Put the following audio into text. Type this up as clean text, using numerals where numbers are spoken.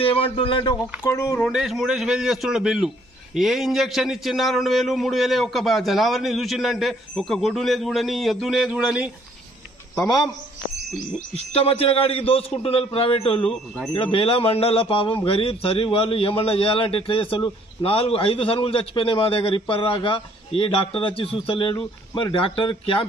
ఏమంటున్నారంటే ఒక్కొక్కడు 2-3 వేలు చేస్తుండే బిల్లు. ఏ ఇంజక్షన్ ఇచ్చినా 2000 3000. ఒక్క జనావరిని చూసిండంటే ఒక్క గొడ్డునే చూడని ఎద్దునే చూడని తమాం ఇష్టం వచ్చిన కాడికి దోసుకుంటున్నారు ప్రైవేట్ వాళ్ళు. ఇక్కడ బేలా మండల పాపం గరీబ్ సరీబ్ వాళ్ళు ఏమన్నా చేయాలంటే ఎట్లా చేస్తారు? 4-5 సనుగులు చచ్చిపోయినాయి మా దగ్గర. ఇప్పటిదాకా ఏ డాక్టర్ వచ్చి చూస్తలేడు. మరి డాక్టర్ క్యాంప్.